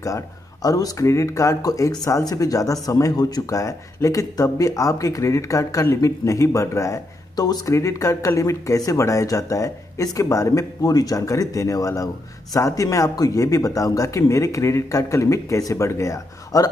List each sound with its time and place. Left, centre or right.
0.0 s speech: left
3.5 s speech: left
7.4 s speech: left
7.7 s speech: left